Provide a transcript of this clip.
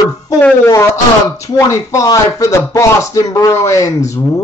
4 of 25 for the Boston Bruins,